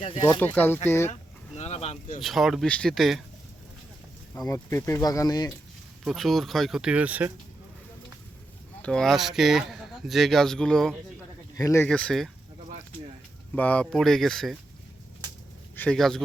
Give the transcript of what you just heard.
গতকালকে ঝড় বৃষ্টিতে আমার পেঁপে বাগানে প্রচুর ক্ষয়ক্ষতি হয়েছে। তো আজকে যে গাছগুলো হেলে গেছে বা পড়ে গেছে সেই গাছগুলো।